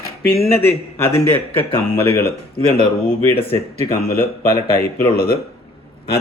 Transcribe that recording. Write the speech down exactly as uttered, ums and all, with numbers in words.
പിന്നെ ദേ അതിന്റെയൊക്കെ കമ്മലുകൾ. ഇതുണ്ടോ, റൂബിയുടെ സെറ്റ് കമ്മൽ പല ടൈപ്പിലുള്ളത്.